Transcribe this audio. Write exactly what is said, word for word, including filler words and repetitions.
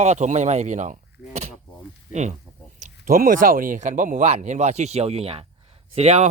ก็ถมใหม่ๆพี่น้อง แม่นครับผม อืม ครับผม ถมมือเช้านี่คันบ่มื้อวานเห็นว่าเขียวๆอยู่หญ้าแสดงว่า